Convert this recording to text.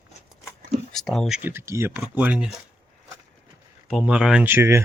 Вставочки такі є прикольні. Помаранчеві.